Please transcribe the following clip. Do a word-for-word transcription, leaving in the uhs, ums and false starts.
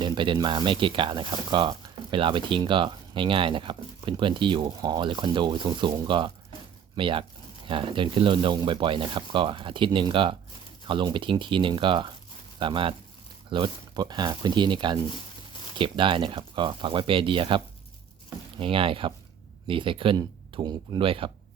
เดินไปเดินมาไม่เกะกะนะครับ ก็เวลาไปทิ้งก็ง่ายๆนะครับ เพื่อนๆที่อยู่หอหรือคอนโดสูงๆก็ ไม่อยาก เดินขึ้นลงลงบ่อยๆนะครับ ก็อาทิตย์หนึ่งก็เอาลงไปทิ้งทีหนึ่งก็สามารถ ลดพื้นที่ในการ เก็บได้นะครับ ก็ฝากไว้เป็นไอเดียครับ ง่ายๆครับ รีไซเคิลถุงด้วยครับ